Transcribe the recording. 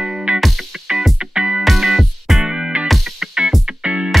(no speech)